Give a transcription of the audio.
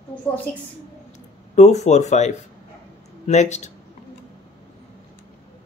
246. 245. Next.